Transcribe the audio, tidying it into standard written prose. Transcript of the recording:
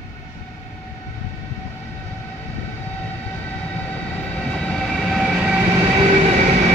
(no speech)